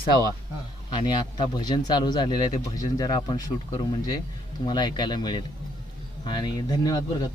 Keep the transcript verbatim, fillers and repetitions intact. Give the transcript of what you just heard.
सावा. आणि आत्ता भजन चालू झालेलं आहे, ते भजन जरा आपण शूट करू म्हणजे तुम्हाला ऐकायला मिळेल. आणि धन्यवाद बरं का.